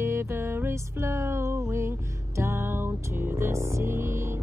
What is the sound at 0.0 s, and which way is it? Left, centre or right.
Music, right.